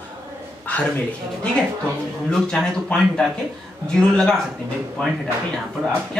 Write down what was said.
हर में लिखेंगे, ठीक है। तो हम लोग चाहें तो पॉइंट हटा के जीरो लगा सकते हैं, भाई पॉइंट हटा के यहाँ पर आप क्या